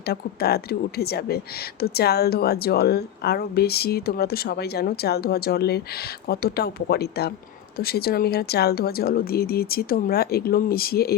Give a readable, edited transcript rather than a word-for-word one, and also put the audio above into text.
খুব তাড়াতাড়ি উঠে যাবে। তো চাল ধোয়া জল আরও বেশি, তোমরা তো সবাই জানো চাল ধোয়া জলের কতটা উপকারিতা। তো সেই জন্য আমি এখানে চাল ধোয়া জলও দিয়ে দিয়েছি। তোমরা এগুলো মিশিয়ে এই